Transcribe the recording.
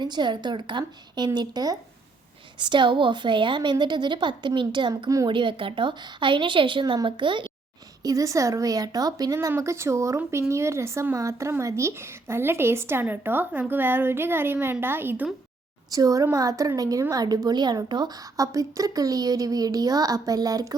ചേർത്ത് കൊടുക്കാം. എന്നിട്ട് സ്റ്റൗ ഓഫ് ചെയ്യാം. എന്നിട്ട് ഇതൊരു 10 മിനിറ്റ് നമുക്ക് മൂടി വെക്കാം കേട്ടോ. അതിന് ശേഷം നമുക്ക് ഇത് സെർവ് ചെയ്യാം കേട്ടോ. പിന്നെ നമുക്ക് ചോറും പിന്നെ ഈ ഒരു രസം മാത്രം മതി. നല്ല ടേസ്റ്റാണ് കേട്ടോ. നമുക്ക് വേറെ ഒരു കറിയും വേണ്ട, ഇതും ചോറ് മാത്രം ഉണ്ടെങ്കിലും അടിപൊളിയാണ് കേട്ടോ. അപ്പോൾ ഇത്രക്കുള്ള ഈ ഒരു വീഡിയോ. അപ്പോൾ എല്ലാവർക്കും.